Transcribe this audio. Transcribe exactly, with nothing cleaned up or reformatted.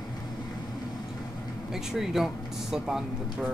Make sure you don't slip on the burr.